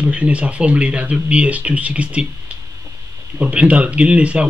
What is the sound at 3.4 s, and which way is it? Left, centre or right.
Speech, right.